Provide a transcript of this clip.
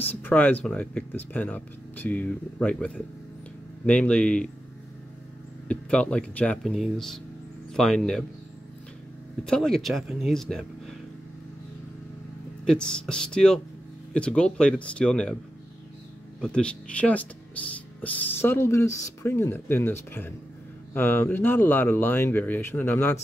Surprised when I picked this pen up to write with it. Namely, it felt like a Japanese fine nib. It felt like a Japanese nib. It's a gold-plated steel nib, but there's just a subtle bit of spring in this pen. There's not a lot of line variation, and I'm not